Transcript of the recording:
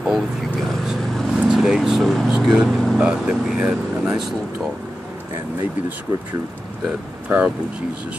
All of you guys today. So it was good that we had a nice little talk, and maybe the scripture, that parable Jesus